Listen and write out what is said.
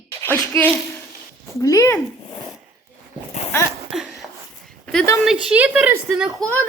Очки. Блін. А, ти там не читериш, ти не ходиш.